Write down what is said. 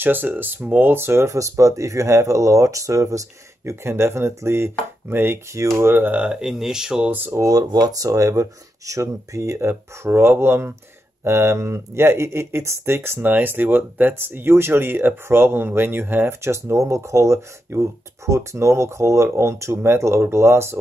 Just a small surface, but if you have a large surface, you can definitely make your initials or whatsoever. Shouldn't be a problem. Yeah, it sticks nicely. Well, that's usually a problem when you have just normal color. You put normal color onto metal or glass.